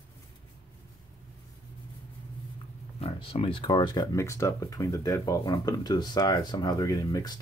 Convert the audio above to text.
All right, some of these cards got mixed up between the deadbolt. When I put them to the side, somehow they're getting mixed